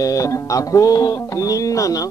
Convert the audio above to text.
A ko ni n nana.